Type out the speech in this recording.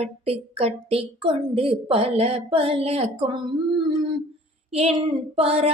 கட்டு கட்டிக்கொண்டு பல பலக்கும் என்.